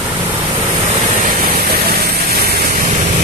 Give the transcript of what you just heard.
(no speech)